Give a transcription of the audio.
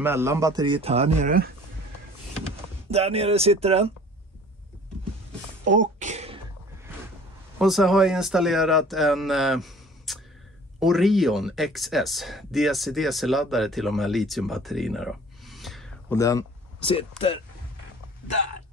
Mellan batteriet här nere. Där nere sitter den. Och så har jag installerat en Orion XS DC-DC-laddare till de här litiumbatterierna då. Och den sitter där.